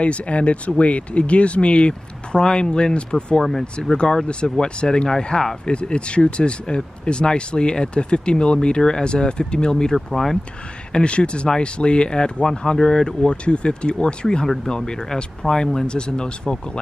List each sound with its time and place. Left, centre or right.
0.0 s speech: left; by 5.6 s centre
5.7 s speech: left
9.9 s speech: centre
10.9 s speech: left